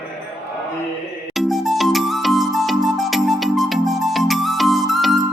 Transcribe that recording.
(no speech)